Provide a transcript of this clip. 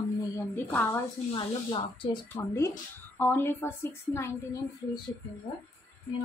ఉన్నాయండి. కావాల్సిన వాళ్ళు బ్లాక్ చేసుకోండి. Only for 699 free shipping. నేను.